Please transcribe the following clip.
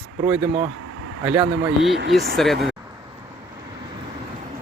Пройдемо, глянемо її із середини.